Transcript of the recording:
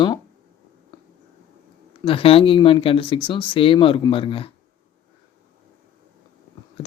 இந்த hanging man candle ஸ்டிக்ஸும் சேமாக இருக்கும் பாருங்கள்.